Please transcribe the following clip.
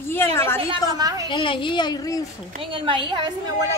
Bien lavadito en lejía y rinso. En el maíz, a veces mi abuela.